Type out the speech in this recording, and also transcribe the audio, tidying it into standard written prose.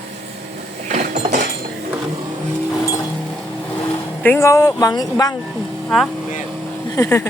Tinggo bang, bang, ha?